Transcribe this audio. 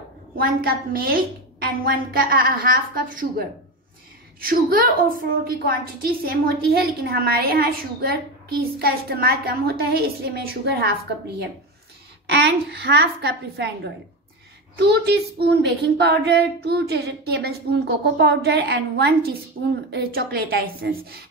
1 cup milk and half cup sugar. Sugar और floor की quantity same होती है, लेकिन हमारे यहाँ शुगर की इसका इस्तेमाल कम होता है, इसलिए मैं sugar half cup ली है। And half cup refined oil, 2 teaspoon baking powder, 2 tablespoon cocoa powder and 1 teaspoon chocolate essence.